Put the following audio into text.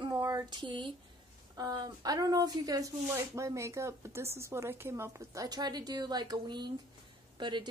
More tea. I don't know if you guys will like my makeup, but this is what I came up with. I tried to do like a wing, but it